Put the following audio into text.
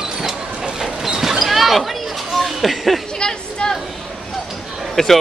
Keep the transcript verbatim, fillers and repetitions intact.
Oh, what are you? She got it stuck. It's